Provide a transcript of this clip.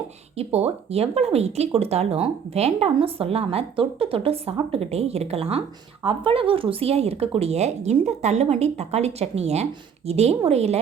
இப்போது எவ்வளவு இட்லி கொடுத்தாலும் வேண்டாம்னு சொல்லாமல் தொட்டு தொட்டு சாப்பிட்டுக்கிட்டே இருக்கலாம். அவ்வளவு ருசியாக இருக்கக்கூடிய இந்த தள்ளுவண்டி தக்காளி சட்னியை இதே முறையில்.